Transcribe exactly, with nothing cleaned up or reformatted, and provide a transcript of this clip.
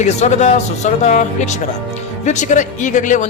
ಸ್ವಾಗತ ಸುಸ್ವಾಗತ ವೀಕ್ಷಕರ ವೀಕ್ಷಕರ ಈಗಾಗಲೇ ಒಂದು.